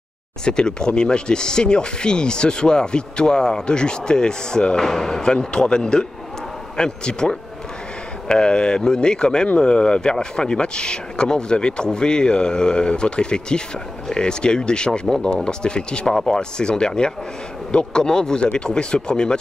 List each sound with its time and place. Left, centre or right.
0.5 s speech: left